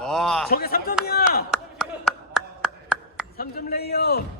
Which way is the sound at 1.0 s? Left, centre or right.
Left.